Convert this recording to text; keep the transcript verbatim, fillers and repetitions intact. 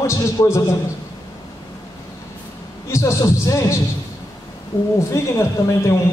Monte de coisa com isso. Isso é suficiente? O Wigner também tem um.